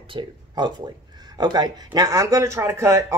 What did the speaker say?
Too, hopefully. Okay, now I'm going to try to cut.